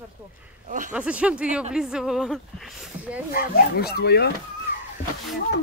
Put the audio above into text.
А зачем ты ее облизывала? Может, твоя?